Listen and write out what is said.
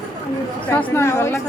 Sauce না ভালো লাগবে।